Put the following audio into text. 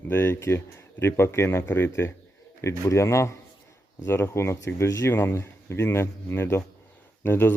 Деякі ріпаки накриті від бур'яна. За рахунок цих дощів нам він не дозволяє.